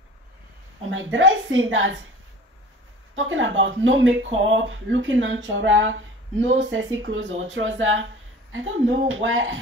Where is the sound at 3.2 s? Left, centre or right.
Right.